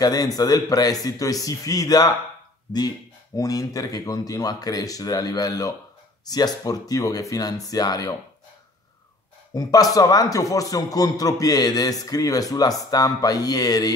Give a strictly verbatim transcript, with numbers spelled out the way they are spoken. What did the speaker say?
Scadenza del prestito e si fida di un Inter che continua a crescere a livello sia sportivo che finanziario. Un passo avanti o forse un contropiede, scrive sulla Stampa ieri.